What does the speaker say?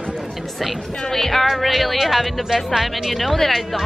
Insane. We are really having the best time, and you know that I don't